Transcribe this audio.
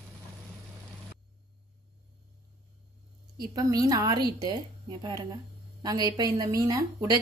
இப்போ மீன் ஆறிட்டு இங்கே பாருங்க. நாங்கள் இப்போ இந்த மீனை.